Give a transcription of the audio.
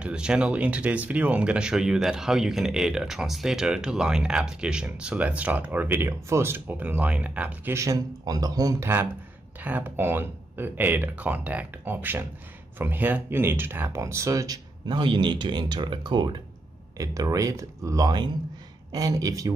To the channel. In today's video, I'm going to show you that how you can add a translator to Line application. So let's start our video. First, open Line application. On the home tab, tap on the add a contact option. From here, you need to tap on search. Now you need to enter a code @line, and if you